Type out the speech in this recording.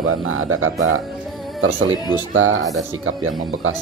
Ada kata terselip dusta, ada sikap yang membekas.